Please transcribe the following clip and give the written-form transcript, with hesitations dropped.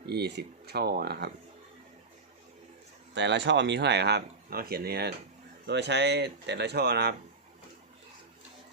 20 ช่อนะครับ แต่ละช่อมีเท่าไหร่ครับ เราเขียนนี้โดยใช้แต่ละช่อนะครับ